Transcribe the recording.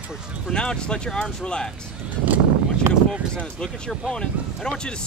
For now, just let your arms relax. I want you to focus on this. Look at your opponent. I don't want you to